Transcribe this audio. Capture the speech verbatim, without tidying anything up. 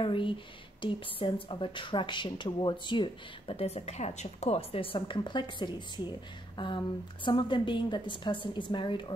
Deep sense of attraction towards you. But there's a catch, of course. There's some complexities here. Um, some of them being that this person is married or